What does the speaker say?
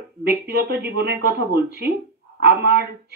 ব্যক্তিগত জীবনের কথা বলছি। আমার।